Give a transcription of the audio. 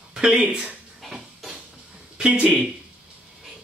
Pleat. Pity.